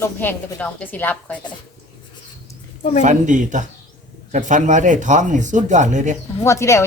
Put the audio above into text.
ลมแห้งเด้อพี่น้องจะสิรับข่อยก็ได้ บ่แม่น ฝันดีต่อกัดฝันว่าได้ท้องนี่สุดยอดเลยเด้ งวดที่แล้ว